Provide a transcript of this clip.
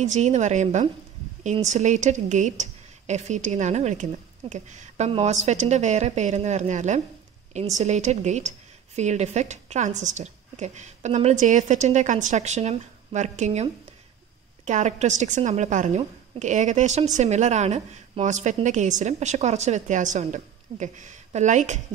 G എന്ന് പറയുമ്പം insulated gate FET എന്നാണ് വിളിക്കുന്നത്. ഓക്കെ, അപ്പം മോസ്ഫെറ്റിന്റെ വേറെ പേരെന്ന് പറഞ്ഞാൽ insulated gate field effect transistor. Okay, അപ്പം നമ്മൾ JFEറ്റിന്റെ കൺസ്ട്രക്ഷനും വർക്കിങ്ങും ക്യാരക്ടറിസ്റ്റിക്സും നമ്മൾ പറഞ്ഞു. ഓക്കെ, ഏകദേശം സിമിലർ ആണ് മോസ്ഫെറ്റിന്റെ കേസിലും, പക്ഷെ കുറച്ച് വ്യത്യാസമുണ്ട്. ഓക്കെ, അപ്പം ലൈക്ക്